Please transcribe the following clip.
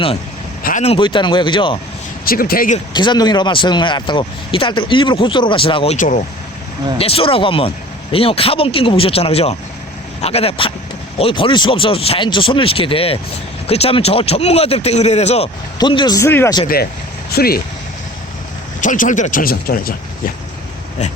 반응 보였다는 거예요. 그죠? 지금 대기 계산동이라고 말씀을 했다고 이따 할 때 일부러 고속도로 가시라고 이쪽으로. 내 쏘라고 한번. 왜냐면 카본 낀 거 보셨잖아. 그죠? 아까 내가 어디 버릴 수가 없어서 자연적으로 소멸시켜야 돼. 그렇지 않으면 저 전문가들한테 의뢰를 해서 돈 들여서 수리를 하셔야 돼. 수리. 절 들어, 절, 절, 절, 절. 예. 예.